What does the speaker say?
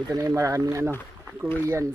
Ito na yung maraming ano, Korean.